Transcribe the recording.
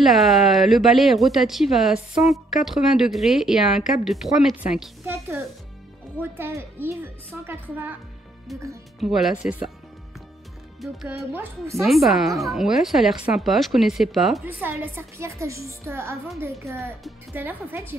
Le balai est rotatif à 180 degrés et à un cap de 3,5 m. Tête rotative 180 degrés. Voilà, c'est ça. Donc moi je trouve ça bon, sympa. Bah ouais, ça a l'air sympa, je connaissais pas. En plus la serpillière t'as juste avant, donc tout à l'heure en fait j'ai